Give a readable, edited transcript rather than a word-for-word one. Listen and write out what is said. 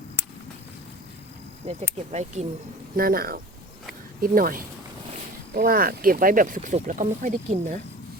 เดี๋ยวจะเก็บไว้กินหน้าหนาว นิดหน่อย เพราะว่าเก็บไว้แบบสุกๆ แล้วก็ไม่ค่อยได้กินนะ